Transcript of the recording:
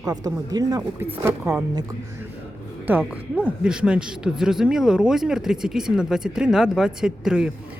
Автомобільна у підстаканник. Так, ну, більш-менш тут зрозуміло. Розмір 38 на 23 на 23.